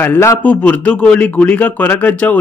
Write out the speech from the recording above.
Kallapu, Burdugoಳಿ, Guliga, Koragajja.